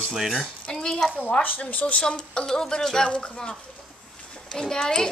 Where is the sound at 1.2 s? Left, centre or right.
Left.